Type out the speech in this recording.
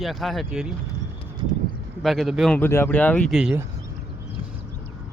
ખાહે કેરી, બાકી તો બેહું બધી આપણે આવી ગઈ છે.